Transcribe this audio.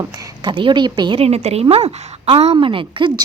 கதையுடைய பெயர் என்ன தெரியுமா? ஆமணக்கு.